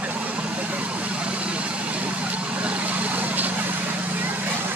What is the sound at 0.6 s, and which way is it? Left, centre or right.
Vehicle, right.